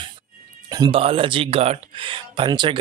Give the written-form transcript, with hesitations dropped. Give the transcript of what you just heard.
Balaji ghat,